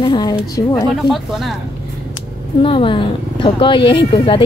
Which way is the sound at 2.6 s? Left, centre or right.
Left.